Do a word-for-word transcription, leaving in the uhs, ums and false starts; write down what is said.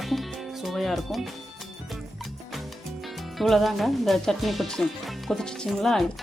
சுவையாக இருக்கும். இவ்வளோதாங்க. இந்த சட்னி கொதிச்சு கொதிச்சிச்சிங்களா?